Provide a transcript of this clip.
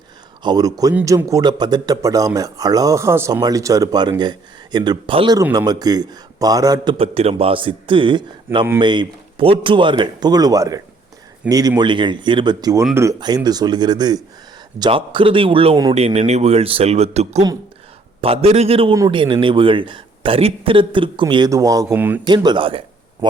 அவர் கொஞ்சம் கூட பதட்டப்படாமல் அழகாக சமாளிச்சாரு பாருங்க என்று பலரும் நமக்கு பாராட்டு பத்திரம் வாசித்து நம்மை போற்றுவார்கள், புகழுவார்கள். நீதிமொழிகள் 21:5 சொல்கிறது, ஜாக்கிரதை உள்ளவனுடைய நினைவுகள் செல்வத்துக்கும் பதறுகிறவனுடைய நினைவுகள் தரித்திரத்திற்கும் ஏதுவாகும் என்பதாக.